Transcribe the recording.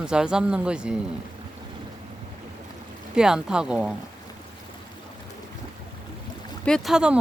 잘 잡는 거지. 배 안 타고. 배 타도.